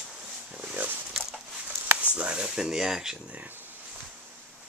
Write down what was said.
There we go. Slide up in the action there.